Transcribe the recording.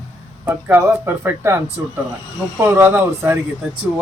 பக்காவாக பெர்ஃபெக்டாக அனுப்பிச்சி விட்டுறேன். 30 ரூபா தான் ஒரு சாரிக்கு தச்சு.